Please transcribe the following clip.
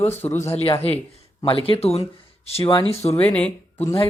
सुरू झाली आहे. मालिकेतून शिवानी सुर्वेने पुन्हा.